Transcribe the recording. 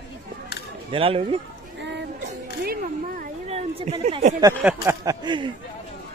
जला लोगी? मेरी मम्मा आई, मैं उनसे पहले पैसे।